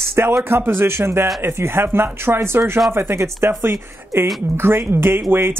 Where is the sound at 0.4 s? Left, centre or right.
Right.